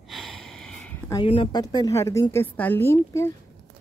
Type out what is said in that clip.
Hay una parte del jardín que está limpia.